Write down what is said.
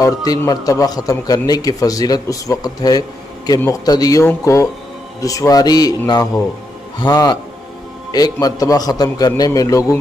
और 3 मरतबा ख़त्म करने की फ़ज़ीलत उस वक़्त है कि मुक्तदियों को दुश्वारी ना हो। हाँ, एक मरतबा ख़त्म करने में लोगों।